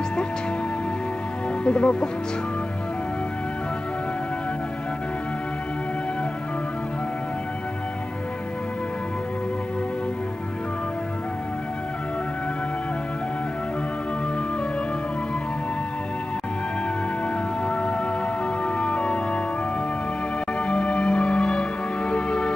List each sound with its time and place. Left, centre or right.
1.6 s speech: centre
17.6 s music: centre
20.5 s music: left